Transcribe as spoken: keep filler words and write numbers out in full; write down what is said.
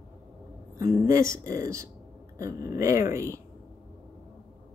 And this is a very